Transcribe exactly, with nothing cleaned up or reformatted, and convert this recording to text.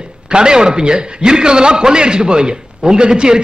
கடையை உடைப்பீங்க, இருக்கிறதெல்லாம் கொள்ளையடிச்சிட்டு போவீங்க. உங்க கட்சி.